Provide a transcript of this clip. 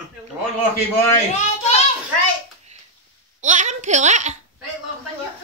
Come on, Lucky boy. Right. Let him pull it. Right, Lachlan, you.